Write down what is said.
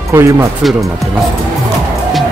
こういう通路になってます。